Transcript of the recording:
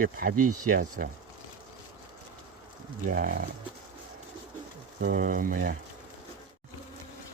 바비시아스. 자, 그 뭐야.